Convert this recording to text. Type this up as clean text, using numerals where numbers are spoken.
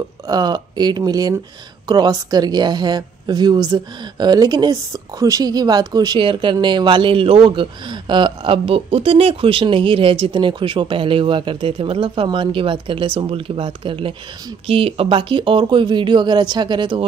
8 million cross कर गया है व्यूज़। लेकिन इस खुशी की बात को शेयर करने वाले लोग अब उतने खुश नहीं रहे जितने खुश वो पहले हुआ करते थे। मतलब फरमान की बात कर लें, सुंबुल की बात कर लें, कि बाकी और कोई वीडियो अगर अच्छा करे तो वो।